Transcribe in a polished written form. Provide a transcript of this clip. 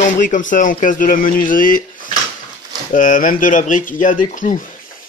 Lambris comme ça, on casse de la menuiserie, même de la brique, il y a des clous.